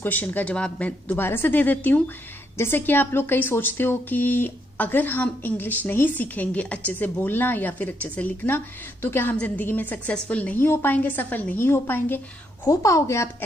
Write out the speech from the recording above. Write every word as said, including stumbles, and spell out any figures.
Question का जवाब मैं दोबारा से दे देती हूँ। जैसे कि आप लोग कई सोचते हो कि अगर हम इंग्लिश नहीं सीखेंगे अच्छे से बोलना या फिर अच्छे से लिखना, तो क्या हम जिंदगी में सक्सेसफुल नहीं हो पाएंगे, सफल नहीं हो पाएंगे? हो पाओगे आप।